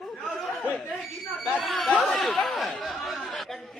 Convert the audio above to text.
Wait. Back.